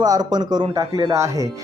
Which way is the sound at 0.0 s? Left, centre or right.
Centre.